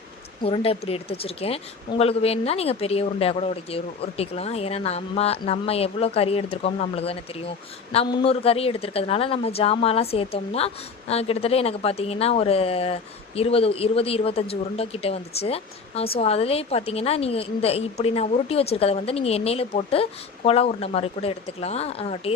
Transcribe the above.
உருண்டை இப்படி எடுத்து வச்சுருக்கேன். உங்களுக்கு வேணும்னா நீங்கள் பெரிய உருண்டையாக கூட உருட்டிக்கலாம். ஏன்னா நம்ம எவ்வளோ கறி எடுத்திருக்கோம்னு நம்மளுக்கு தானே தெரியும். நான் 300 கறி எடுத்திருக்கிறதுனால நம்ம ஜாமான்லாம் சேர்த்தோம்னா கிட்டத்தட்ட எனக்கு பார்த்திங்கன்னா ஒரு 20 25 உருண்டை கிட்டே வந்துச்சு. ஸோ அதிலே பார்த்திங்கன்னா நீங்கள் இந்த இப்படி நான் உருட்டி வச்சுருக்கதை வந்து நீங்கள் எண்ணெயில் போட்டு கோலா உருண்டை மாதிரி கூட எடுத்துக்கலாம்.